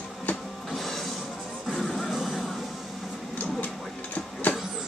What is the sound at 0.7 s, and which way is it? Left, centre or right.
Music, centre.